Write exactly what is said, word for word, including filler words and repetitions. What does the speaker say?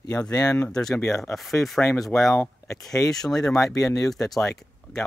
You know, then there's gonna be a, a food frame as well. Occasionally there might be a nuc that's like got